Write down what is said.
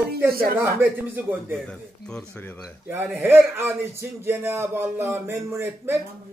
Gökten de rahmetimizi gönderdi. Doğru söylüyor dayı. Yani her an için Cenab-ı Allah'ı memnun etmek.